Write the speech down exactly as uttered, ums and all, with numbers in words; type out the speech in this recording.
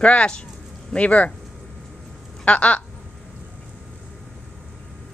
Crash. Leave her. Uh uh.